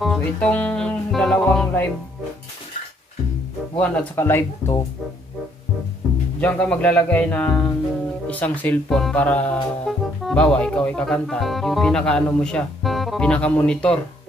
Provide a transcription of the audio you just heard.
So itong dalawang live 1 at saka live 2, diyan ka maglalagay ng isang cellphone para bawa ikaw ay kakanta, yung pinaka ano mo siya, pinaka monitor.